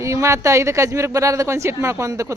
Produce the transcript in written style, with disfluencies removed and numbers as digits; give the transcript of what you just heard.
ಈಗ ಮತ್ತು ಇದಕ್ಕೆ ಅಜ್ಮೀರ್ಗೆ ಬರಾರ್ದಕ್ಕೆ ಒಂದು ಸಿಟ್ಟು ಮಾಡ್ಕೊಂಡು.